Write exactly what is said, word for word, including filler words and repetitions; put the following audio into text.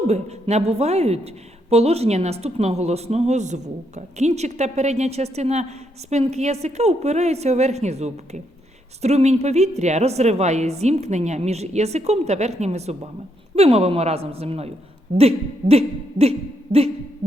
Набувають положення наступного голосного звука. Кінчик та передня частина спинки язика упираються у верхні зубки. Струмінь повітря розриває зімкнення між язиком та верхніми зубами. Вимовимо разом зі мною. Д, Д, Д, Д.